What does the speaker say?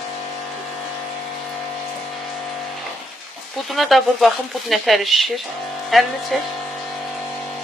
Buduna da vur baxım, bud nətər şişir. Əlini çək.